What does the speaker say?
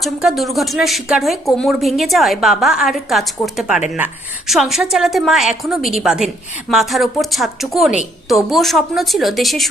আচমকা দুর্ঘটনার শিকার হয়ে কোমর ভেঙে যাওয়ায় বাবা আর কাজ করতে পারেন না। সংসার চালাতে মা এখনও বিড়ি বাঁধেন। মাথার ওপর ছাদটুকুও নেই। তবুও স্বপ্ন ছিল দেশে।